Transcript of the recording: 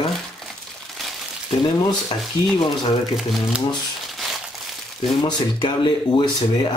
Tenemos aquí, vamos a ver qué tenemos. Tenemos el cable USB.